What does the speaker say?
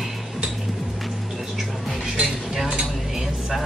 Just try to make sure it's done on the inside.